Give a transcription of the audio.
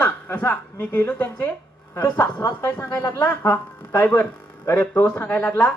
कसा? मी गेलो त्यांचे, तो सासराच काय सांगायला लागला? हा. काय बर? अरे तो सांगायला लागला.